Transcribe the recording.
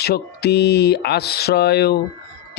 শক্তি আশ্রয়।